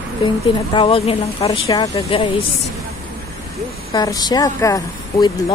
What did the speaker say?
Ito yung tinatawag nilang Karşıyaka, guys. Karşıyaka with love.